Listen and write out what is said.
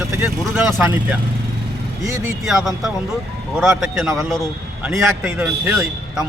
ಜೊತೆಗೆ ಗುರುಗಳ ಸಾನ್ನಿಧ್ಯ, ಈ ರೀತಿಯಾದಂಥ ಒಂದು ಹೋರಾಟಕ್ಕೆ ನಾವೆಲ್ಲರೂ ಅಣಿಯಾಗ್ತಾ ಇದ್ದೇವೆ ಅಂತ ಹೇಳಿ ತಮ್ಮ.